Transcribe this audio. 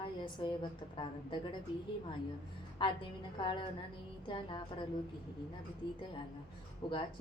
स्वयभक्त प्रारब्ध घडवी ही माय. आज्ञेविन काळ न नेई त्याला, परलोकीही न भीती तयाला. उगाची.